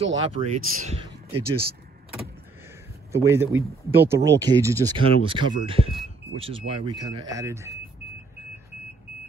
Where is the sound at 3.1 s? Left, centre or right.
Centre.